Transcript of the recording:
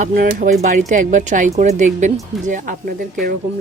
আপনারা সবাই বাড়িতে একবার ট্রাই করে দেখবেন যে আপনাদের কীরকম।